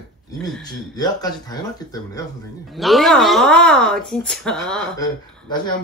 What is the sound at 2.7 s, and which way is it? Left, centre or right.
Speech, centre.